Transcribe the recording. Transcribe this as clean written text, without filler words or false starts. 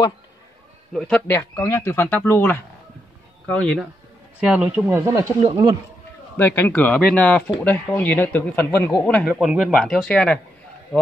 Nội thất đẹp các bác nhé, từ phần táp lô này. Các bác nhìn ạ, xe nói chung là rất là chất lượng luôn. Đây cánh cửa bên phụ đây, các bác nhìn đây, từ cái phần vân gỗ này nó còn nguyên bản theo xe này.